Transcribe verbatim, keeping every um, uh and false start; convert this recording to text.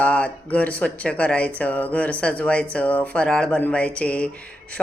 घर स्वच्छ करायचं, घर सजवायचं, फराळ बनवायचे.